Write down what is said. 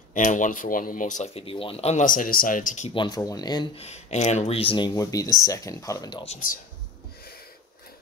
And 1 for 1 would most likely be 1, unless I decided to keep 1 for 1 in, and Reasoning would be the second Pot of Indulgence.